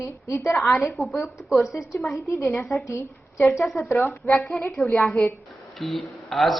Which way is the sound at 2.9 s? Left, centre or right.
Left.